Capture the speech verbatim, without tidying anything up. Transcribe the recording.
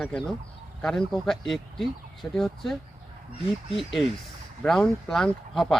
কেন, কারেন্ট পোকা একটি, সেটি হচ্ছে BPH, brown plant hopper.